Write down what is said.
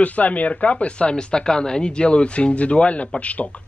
Сами air cup ы, сами стаканы, они делаются индивидуально под шток.